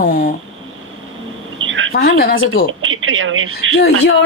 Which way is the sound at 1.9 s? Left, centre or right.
Left.